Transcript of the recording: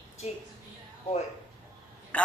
一、八。